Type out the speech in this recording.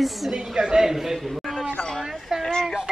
And then you go back.